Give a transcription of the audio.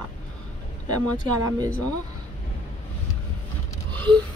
Lè m rantre a la mezon.